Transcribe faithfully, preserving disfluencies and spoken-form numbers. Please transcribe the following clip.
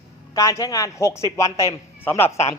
การใช้งาน หกสิบ วันเต็มสำหรับ สาม